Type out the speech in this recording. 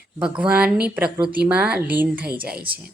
ભગવાનની પ્રકૃતિમાં લીન થઈ જાય છે.